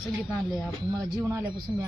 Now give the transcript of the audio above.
संगीत आणले आपण, मला जीवन आल्यापासून मी.